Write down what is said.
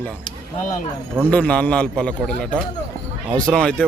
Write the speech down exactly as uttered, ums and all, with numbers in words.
రెండు నాలుగు నాలుగు పళ్ళ కోడలట. అవసరం అయితే.